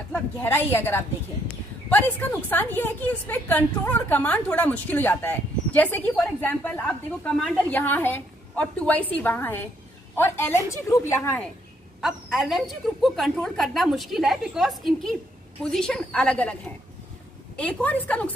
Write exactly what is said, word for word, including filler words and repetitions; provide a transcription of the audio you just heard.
मतलब गहराई है अगर आप देखें। पर इसका नुकसान ये है कि इसमें कंट्रोल और कमांड थोड़ा मुश्किल हो जाता है। जैसे कि फॉर एग्जाम्पल आप देखो, कमांडर यहाँ है और टू आई सी वहां है और L M G group यहाँ है। अब L M G group को कंट्रोल करना मुश्किल है because इनकी पोजीशन अलग अलग है। एक और इसका नुकसान।